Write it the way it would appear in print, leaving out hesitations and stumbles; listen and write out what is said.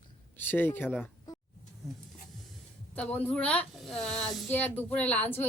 সেই খেলা। তা বন্ধুরা, আজকে আর দুপুরে লাঞ্চ।